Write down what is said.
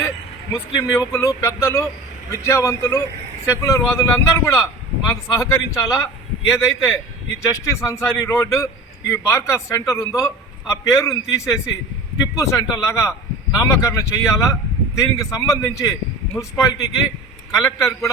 ముస్లిం యువకులు, పెద్దలు, విద్యావంతులు, సెక్యులర్ వాదులు అందరూ కూడా మాకు సహకరించాలా. ఏదైతే ఈ జస్టిస్ అన్సారీ రోడ్డు, ఈ బార్కాస్ సెంటర్ ఉందో ఆ పేరును తీసేసి టిప్పు సెంటర్ లాగా నామకరణ చేయాలా. దీనికి సంబంధించి మున్సిపాలిటీకి, కలెక్టర్ కూడా.